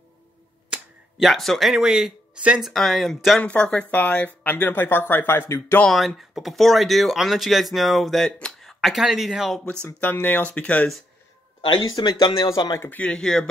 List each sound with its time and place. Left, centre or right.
1.2 s speech: centre
3.4 s speech: centre
5.9 s speech: centre
9.9 s speech: left
11.6 s speech: left
12.4 s a man's voice: left
12.8 s speech: centre
13.1 s speech: centre